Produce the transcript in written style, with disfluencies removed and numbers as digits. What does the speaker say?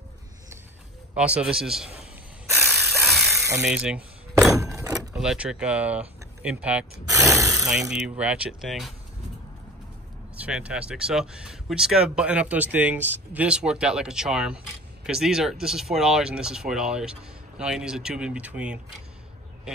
Also, this is amazing. Electric impact 90 ratchet thing. It's fantastic. So we just gotta button up those things. This worked out like a charm because this is $4 and this is $4. And all you need is a tube in between.